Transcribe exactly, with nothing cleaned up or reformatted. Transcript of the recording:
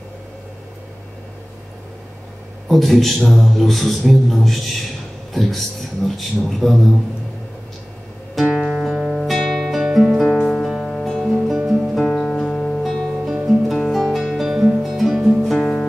Odwieczna losu zmienność, tekst Marcina Urbana.